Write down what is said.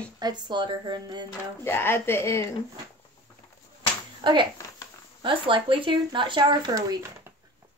I'd slaughter her in the end, though. Yeah, at the end. Okay. Most likely to not shower for a week.